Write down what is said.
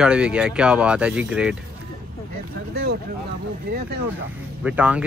चढ़ भी गया, क्या बात है जी, ग्रेट। भी टांग।